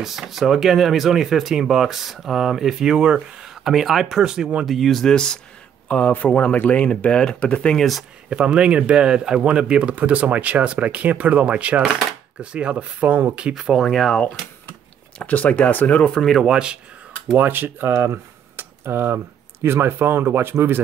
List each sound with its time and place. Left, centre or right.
0.0 s speech: centre
4.2 s speech: centre
4.6 s speech: centre
5.9 s speech: left
7.7 s speech: centre
8.3 s speech: centre
13.6 s speech: centre
15.1 s speech: left
16.2 s speech: centre
16.4 s speech: centre
17.4 s speech: right
17.9 s speech: right